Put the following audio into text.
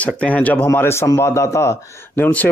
सकते हैं। जब हमारे संवाददाता ने उनसे।